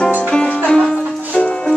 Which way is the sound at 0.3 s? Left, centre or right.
Left.